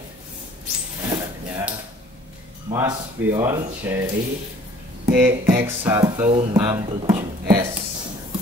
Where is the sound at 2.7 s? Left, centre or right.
Centre.